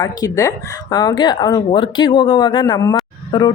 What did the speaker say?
ಹಾಕಿದ್ದೆ. ಹಾಗೆ ಅವನು ವರ್ಕಿಗೆ ಹೋಗೋವಾಗ ನಮ್ಮ.